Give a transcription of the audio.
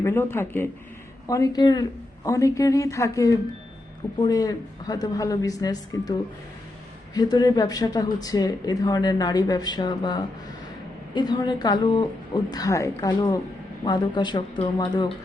লেভেলও থাকে। অনেকেরই থাকে উপরে হয়তো ভালো বিজনেস, কিন্তু ভেতরের ব্যবসাটা হচ্ছে এ ধরনের নারী ব্যবসা বা এ ধরনের কালো অধ্যায়, কালো মাদকাসক্ত, মাদক।